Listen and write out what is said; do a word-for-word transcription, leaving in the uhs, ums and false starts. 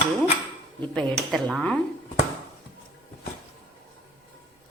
இப்போ எடுத்துடலாம்.